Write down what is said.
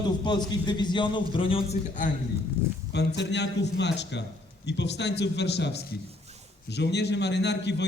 Polskich dywizjonów broniących Anglii, pancerniaków Maczka i powstańców warszawskich. Żołnierze marynarki